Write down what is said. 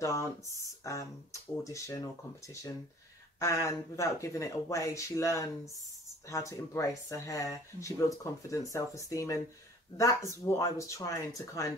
Dance audition or competition. And without giving it away, she learns how to embrace her hair. She builds confidence, self-esteem, and that's what I was trying to kind